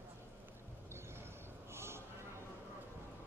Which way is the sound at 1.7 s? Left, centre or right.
Right.